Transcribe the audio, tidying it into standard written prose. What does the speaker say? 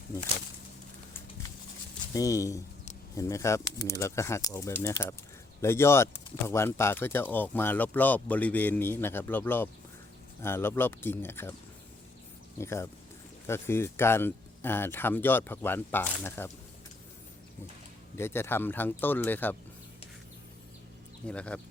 นี่ครับ นี่เห็นไหมครับ นี่เราก็หักออกแบบนี้ครับ แล้วยอดผักหวานป่าก็จะออกมารอบๆบริเวณนี้นะครับ รอบๆกิ่งอะครับ นี่ครับ ก็คือการ ทำยอดผักหวานป่านะครับ เดี๋ยวจะทำทั้งต้นเลยครับ นี่แหละครับ